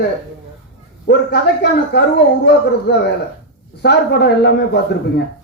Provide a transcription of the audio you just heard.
ஒரு கதைக்கான கருவை உருவாக்குறது தான் வேலை. சார் படம் எல்லாமே பார்த்துருப்பீங்க.